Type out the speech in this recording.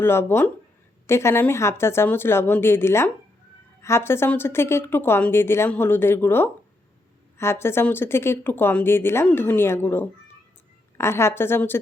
লবণ। তো এখানে আমি হাফ চা চামচ লবণ দিয়ে দিলাম। হাফ চা চামচের থেকে একটু কম দিয়ে দিলাম হলুদের গুঁড়ো। হাফ চা চামচের থেকে একটু কম দিয়ে দিলাম ধনিয়া গুঁড়ো। আর হাফ চা চামচের